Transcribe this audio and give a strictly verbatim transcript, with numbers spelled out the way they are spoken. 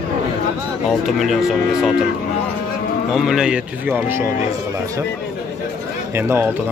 Olti million so'mga sotildi mana. O'n million yetti yuzga olishib yig'ilashib. Endi oltidan.